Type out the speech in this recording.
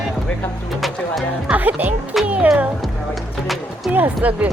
Welcome to Hotel Adam. Ah, thank you. How are you today? Yeah, so good.